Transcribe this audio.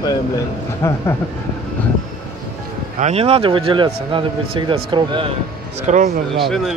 Блядь. А не надо выделяться, надо быть всегда скромным. Да, скромным надо. Совершенно.